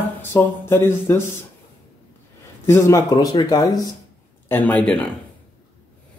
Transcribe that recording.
So that is this. This is my grocery, guys, and my dinner.